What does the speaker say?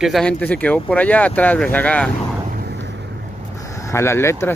Que esa gente se quedó por allá atrás, rezagada. A las letras.